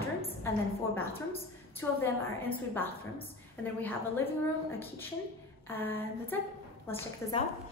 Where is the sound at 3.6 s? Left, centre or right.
Centre.